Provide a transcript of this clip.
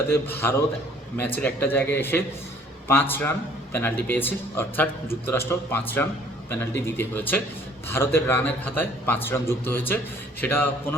ভারত ম্যাচের একটা জায়গায় এসে 5 রান পেনাল্টি পেয়েছে, অর্থাৎ যুক্তরাষ্ট্র 5 রান পেনাল্টি দিতে হয়েছে। ভারতের রানের খাতায় 5 রান যুক্ত হয়েছে। সেটা কোনো।